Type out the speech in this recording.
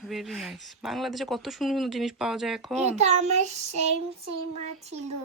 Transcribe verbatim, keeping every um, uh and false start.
Very nice. বাংলাদেশে কত সুন্দর সুন্দর জিনিস পাওয়া যায় এখন। এটা আমার সেম সেম ছিল।